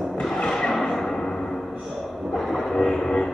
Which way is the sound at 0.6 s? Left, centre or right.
Centre.